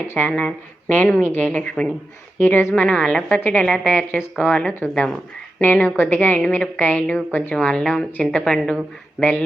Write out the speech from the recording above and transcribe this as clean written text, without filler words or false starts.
Channel. నేను మీ జయలక్ష్మిని. ఈరోజు మనం అల్లం పచ్చడి ఎలా తయారు చేసుకోవాలో చూద్దాము. నేను కొద్దిగా ఎండుమిరపకాయలు, కొంచెం అల్లం, చింతపండు, బెల్లం.